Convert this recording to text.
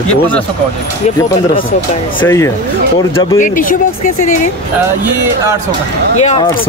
ये 1500 का हो जाएगा। ये 1500 का है। सही है। और जब ये टिश्यू बॉक्स कैसे दे रहे हैं? ये 800 का। ये 800।